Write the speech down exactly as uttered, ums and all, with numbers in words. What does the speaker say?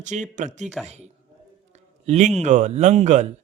चे प्रतीक आहे. लिंग, लंगल.